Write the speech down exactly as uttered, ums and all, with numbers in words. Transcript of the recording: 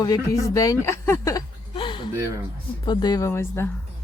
В якийсь день. Подивимось. Подивимось, да.